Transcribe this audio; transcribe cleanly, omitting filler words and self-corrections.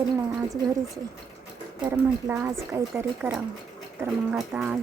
नाही, आज घरीच आहे. तर म्हटलं आज काहीतरी करावं. तर मग आता.